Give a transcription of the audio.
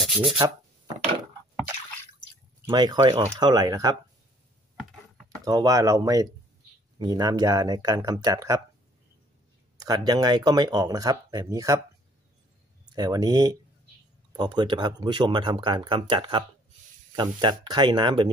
แบบนี้ครับ ไม่ค่อยออกเท่าไหร่นะครับ เพราะว่าเราไม่มีน้ำยาในการกำจัดครับ ขัดยังไงก็ไม่ออกนะครับ แบบนี้ครับ แต่วันนี้ พอเพลินจะพาคุณผู้ชมมาทำการกำจัดครับ กำจัดไข้น้ำแบบนี้